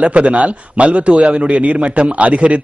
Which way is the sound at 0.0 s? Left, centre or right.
Right.